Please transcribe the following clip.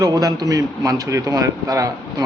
অবদান তুমি মানছো যে তোমার তারা?